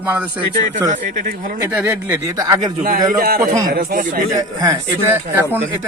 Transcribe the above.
বাংলাদেশে এটা red lady, এটা আগের যুগ, এটা হলো প্রথম। হ্যাঁ, এটা এখন এটা।